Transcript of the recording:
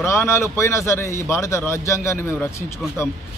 ప్రాణాలు పోయినా సరే ఈ భారత రాజ్యాంగాన్ని మేము రక్షించుకుంటాం.